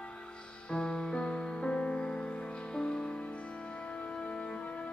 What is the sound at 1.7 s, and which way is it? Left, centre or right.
Music, left.